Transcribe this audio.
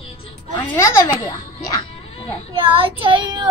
On another video. Yeah. Okay. Yeah, I tell you.